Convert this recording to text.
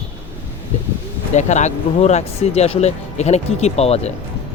দেখার আগ্রহ রাখছি যে আসলে এখানে কি কি পাওয়া যায়।